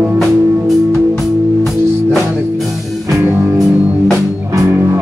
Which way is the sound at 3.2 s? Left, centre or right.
Right.